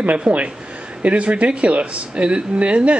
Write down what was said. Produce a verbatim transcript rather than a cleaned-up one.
My point. It is ridiculous. And, and that.